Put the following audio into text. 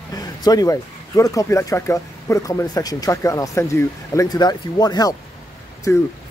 So anyway, if you want to copy that tracker, put a comment in the section tracker and I'll send you a link to that. If you want help to